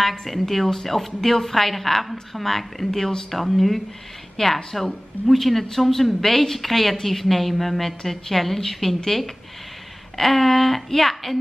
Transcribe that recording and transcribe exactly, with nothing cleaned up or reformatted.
En deels, of deel vrijdagavond gemaakt en deels dan nu. Ja, zo moet je het soms een beetje creatief nemen met de challenge, vind ik. Uh, ja, en